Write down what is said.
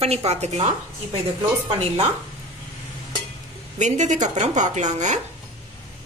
பண்ணி பார்த்துக்கலாம். இப்போ இதை க்ளோஸ் பண்ணிடலாம். வெந்ததுக்கு அப்புறம் பார்க்கலாங்க.